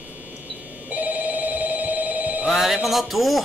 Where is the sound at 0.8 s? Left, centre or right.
Right.